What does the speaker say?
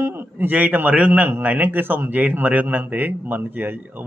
និយាយតែមួយរឿងហ្នឹងថ្ងៃនេះគឺសូមនិយាយតែមួយរឿងហ្នឹងទេមិនជា។